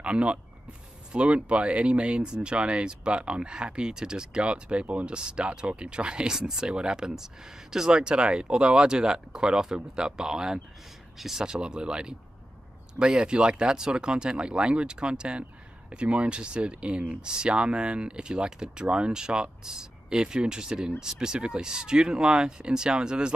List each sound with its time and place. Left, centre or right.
0.0 s speech: right